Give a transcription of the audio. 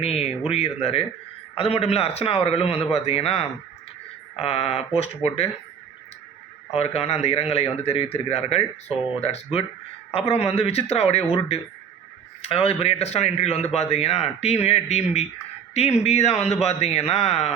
உருகி இருந்தார். அது மட்டும் இல்லை, அர்ச்சனா அவர்களும் வந்து பார்த்தீங்கன்னா போஸ்ட் போட்டு அவருக்கான அந்த இரங்கலை வந்து தெரிவித்திருக்கிறார்கள். So that's good. அப்புறம் வந்து விசித்ராவுடைய உருட்டு, அதாவது இப்போ லேட்டஸ்டான இன்டர்வியூவில் வந்து பார்த்தீங்கன்னா team A, team B, team B தான் வந்து பார்த்தீங்கன்னா.